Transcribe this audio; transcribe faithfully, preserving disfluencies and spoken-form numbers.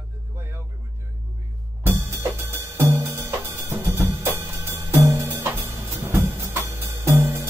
The way Elvin would do it would be.